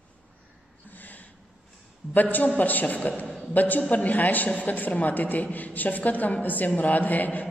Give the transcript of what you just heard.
बच्चों पर शफ़क़त, बच्चों पर निहायत शफ़क़त फरमाते थे। शफ़क़त का से मुराद है।